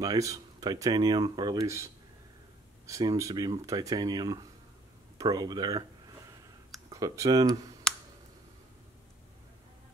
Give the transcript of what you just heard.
Nice titanium, or at least seems to be titanium probe there. Clips in.